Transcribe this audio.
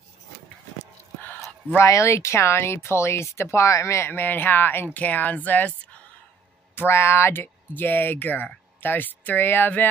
Riley County Police Department, Manhattan, Kansas. Brad Yeager. There's three of them.